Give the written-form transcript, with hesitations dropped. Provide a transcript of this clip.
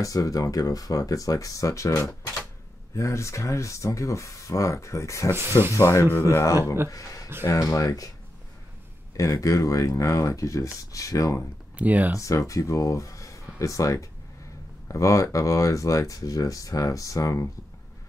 Of Don't Give a Fuck. It's like such a, yeah, just kind of just don't give a fuck. Like that's the vibe of the album. And like in a good way, you know, like you're just chilling. Yeah. So people, it's like I've always liked to just have some